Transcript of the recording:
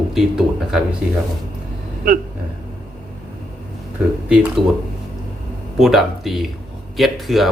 ตีตูดนะครับพี่ซีครับผม ถือตีตูด ปูดำตีเก็ตเถื่อ